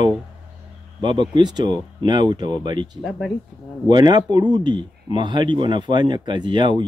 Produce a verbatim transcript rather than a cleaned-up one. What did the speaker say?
Baba Kristo, nao utawabariki Babariki Bwana. Wanaporudi mahali wanafanya kazi yao.